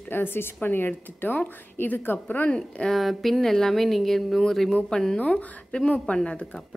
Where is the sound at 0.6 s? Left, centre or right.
Left.